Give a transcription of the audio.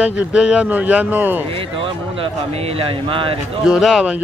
Que usted ya no. Sí, todo el mundo, la familia, mi madre, todo. Lloraban.